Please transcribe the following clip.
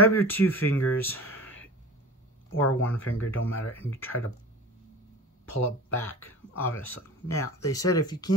Grab your two fingers or one finger, don't matter, and you try to pull it back, obviously. Now, they said if you can't